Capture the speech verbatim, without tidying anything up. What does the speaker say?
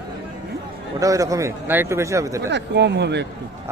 ওটা ওই রকমই না একটু বেশি হবে তো এটা? ওটা কম হবে একটু।